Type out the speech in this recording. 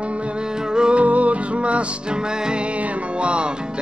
Many roads must a man walk?